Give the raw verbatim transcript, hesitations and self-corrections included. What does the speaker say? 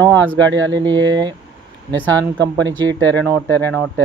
आज गाडी आलेली आहे निसान कंपनीची टेरेनो टेरेनो.